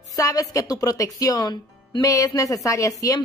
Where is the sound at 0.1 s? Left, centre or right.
Left.